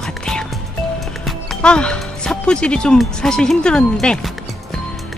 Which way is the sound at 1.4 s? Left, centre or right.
Centre.